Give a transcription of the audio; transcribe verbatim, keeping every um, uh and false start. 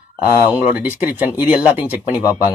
உங்களோட டிஸ்கிரிப்ஷன், இது எல்லாத்தையும் செக் பண்ணி பார்ப்பாங்க.